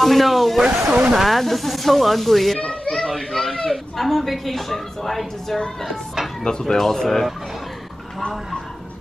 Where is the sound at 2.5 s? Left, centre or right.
Left.